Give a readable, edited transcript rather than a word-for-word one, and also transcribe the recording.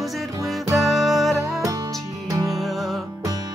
It without a tear.